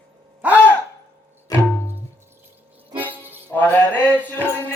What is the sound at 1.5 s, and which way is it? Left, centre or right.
Music, left.